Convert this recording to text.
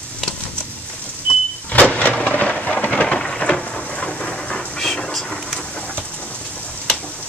Shit.